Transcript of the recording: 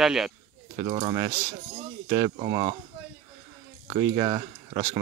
Jäljed. Fedora mees teeb oma kõige raskemat.